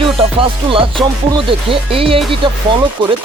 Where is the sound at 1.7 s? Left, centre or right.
Centre.